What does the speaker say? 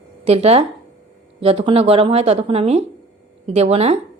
তেলটা যতক্ষণ না গরম হয় ততক্ষণ আমি দেব না।